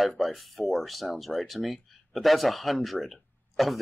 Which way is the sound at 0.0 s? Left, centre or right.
Centre.